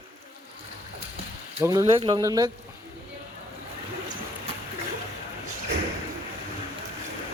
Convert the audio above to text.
ลงลึกๆลงลึกๆ